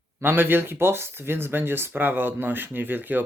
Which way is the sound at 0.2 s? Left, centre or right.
Right.